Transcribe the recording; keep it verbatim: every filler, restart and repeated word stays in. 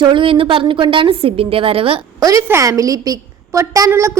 ചോളൂ എന്ന് പറഞ്ഞുകൊണ്ടാണ് സിബിന്റെ വരവ്. ഒരു ഫാമിലി പിക് പൊട്ടാനുള്ള.